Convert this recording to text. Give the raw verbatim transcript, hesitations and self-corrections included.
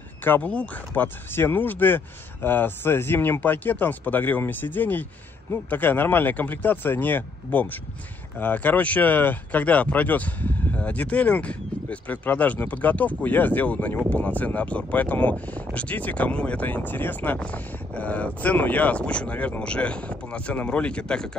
Каблук под все нужды, с зимним пакетом, с подогревами сидений. Ну, такая нормальная комплектация, не бомж. Короче, когда пройдет детейлинг, то есть предпродажную подготовку, я сделаю на него полноценный обзор. Поэтому ждите, кому это интересно. Цену я озвучу, наверное, уже в полноценном ролике, так как